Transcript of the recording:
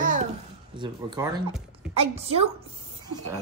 Is it recording? A joke.